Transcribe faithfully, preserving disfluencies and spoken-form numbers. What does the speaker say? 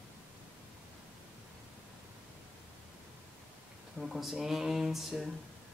Toma consciência.